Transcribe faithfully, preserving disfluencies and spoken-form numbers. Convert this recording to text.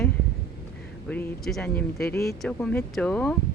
우리 입주자님들이 조금 했죠.